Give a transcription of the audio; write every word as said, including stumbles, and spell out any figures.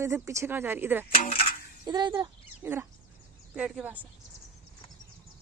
इधर पीछे कहाँ जा रही? इधर इधर इधर इधर पेड़ के पास।